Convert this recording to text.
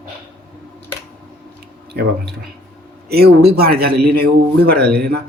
हे बघा मित्रांनो, एवढी भारी झालेली ना, एवढी भारी झालेली ना.